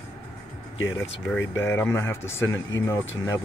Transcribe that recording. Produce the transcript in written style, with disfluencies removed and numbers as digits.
Yeah, that's very bad. I'm gonna have to send an email to